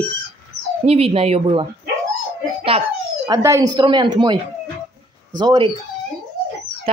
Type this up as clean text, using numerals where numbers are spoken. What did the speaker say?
Не видно ее было. Так, отдай инструмент мой. Зорик.